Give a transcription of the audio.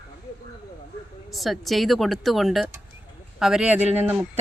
ചെയ്തു കൊടുത്തുകൊണ്ട് അവരെ അതിൽ നിന്ന് മുക്ത.